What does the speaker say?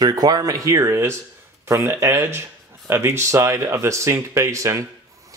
The requirement here is from the edge of each side of the sink basin.